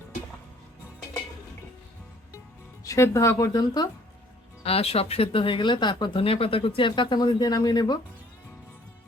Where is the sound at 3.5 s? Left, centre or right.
Left.